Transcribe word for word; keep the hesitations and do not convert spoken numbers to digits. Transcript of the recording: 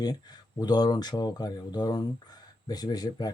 উদাহরণ সহকারে, উদাহরণ বেশি বেশি।